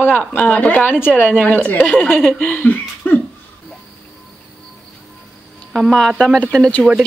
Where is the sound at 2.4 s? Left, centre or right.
Left.